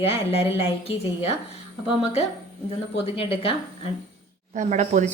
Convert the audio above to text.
എല്ലാവരും ലൈക്ക് ചെയ്യുക. അപ്പോൾ നമുക്ക് ഇതൊന്ന് പൊതിഞ്ഞെടുക്കാം. അപ്പോൾ നമ്മുടെ.